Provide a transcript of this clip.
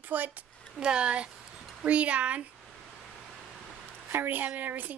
Put the reed on. I already have everything.